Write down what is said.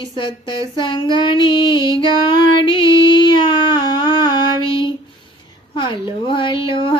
સતસંગની ગાડી આવી. હાલો હાલો.